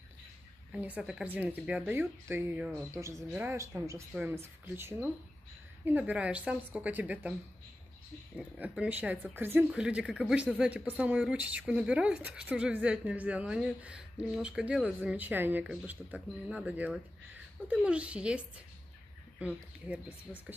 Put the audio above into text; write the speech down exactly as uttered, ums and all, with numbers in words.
Они с этой корзины тебе отдают, ты ее тоже забираешь, там уже стоимость включена. И набираешь сам, сколько тебе там помещается в корзинку. Люди, как обычно, знаете, по самую ручечку набирают, что уже взять нельзя. Но они немножко делают замечания, как бы, что так не надо делать. Но ты можешь есть. Гербис выскочил.